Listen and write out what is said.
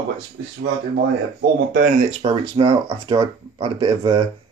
This is where I do all my burning experiments now after I had a bit of a